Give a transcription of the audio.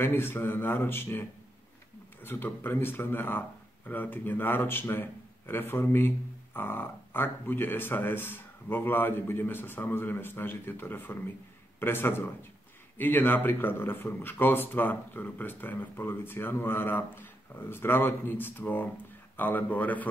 Premyslené náročne, sú to premyslené a relatívne náročné reformy a ak bude SAS vo vláde, budeme sa samozrejme snažiť tieto reformy presadzovať. Ide napríklad o reformu školstva, ktorú predstavíme v polovici januára, zdravotníctvo alebo reformu